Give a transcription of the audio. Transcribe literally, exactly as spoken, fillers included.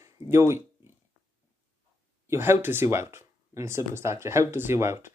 You, your health is your wealth. And simple as that, your health is your wealth.